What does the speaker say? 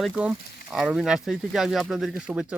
আলাইকুম, আরবি নার্সারি থেকে আমি আপনাদেরকে শুভেচ্ছা।